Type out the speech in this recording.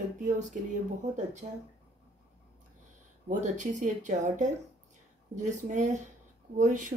लगती है, उसके लिए बहुत अच्छी सी एक चाट है जिसमें कोई।